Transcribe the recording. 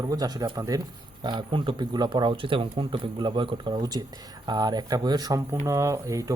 যে আসলে আপনাদের কোন টপিকগুলো পড়া উচিত এবং কোন টপিকগুলো বয়কট করা উচিত। আর একটা বইয়ের সম্পূর্ণ এই।